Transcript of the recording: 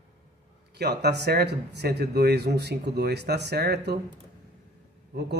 Aqui, ó, tá certo, 102.152 tá certo. Vou